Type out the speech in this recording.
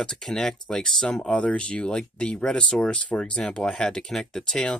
Have to connect like some others. You like the Rhedosaurus, for example, I had to connect the tail.